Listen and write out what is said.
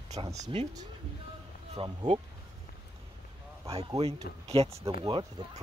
Transmute from hope by going to get the word, the